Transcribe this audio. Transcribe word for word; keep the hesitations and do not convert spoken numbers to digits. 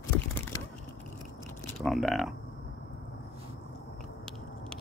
Calm down.